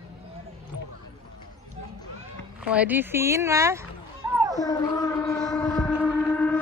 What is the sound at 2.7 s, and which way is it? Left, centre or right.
Speech, centre.